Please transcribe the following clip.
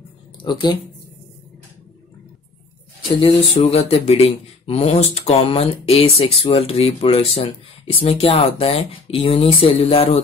Okay, चलिए तो शुरू करते हैं budding. Most common asexual reproduction. इसमें क्या होता है, यूनिसेलुलर।